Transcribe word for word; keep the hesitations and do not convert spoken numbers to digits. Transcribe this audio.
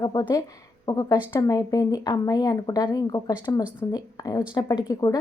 కాకపోతే ఒక కష్టం అయిపోయింది అమ్మాయి అనుకుంటారు, ఇంకో కష్టం వస్తుంది. వచ్చినప్పటికీ కూడా.